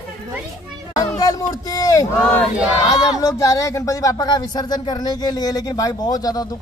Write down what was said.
मंगल मूर्ति। आज हम लोग जा रहे हैं गणपति बापा का विसर्जन करने के लिए, लेकिन भाई बहुत ज्यादा दुख।